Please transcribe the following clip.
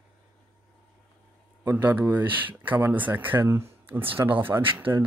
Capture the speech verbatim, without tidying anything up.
Und dadurch kann man es erkennen und sich dann darauf einstellen.